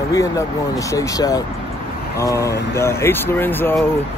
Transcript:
We end up going to Shake Shack. The H. Lorenzo.